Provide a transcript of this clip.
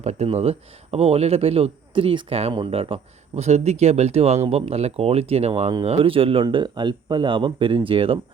പറ്റുന്നത്. അപ്പോൾ ഓലയുടെ പേരിൽ ഒത്തിരി സ്കാം ഉണ്ട് കേട്ടോ. അപ്പോൾ ശ്രദ്ധിക്കുക, ബെൽറ്റ് വാങ്ങുമ്പം നല്ല ക്വാളിറ്റി തന്നെ വാങ്ങുക. ഒരു ചൊല്ലുണ്ട്, അല്പലാഭം പെരുഞ്ചേതം.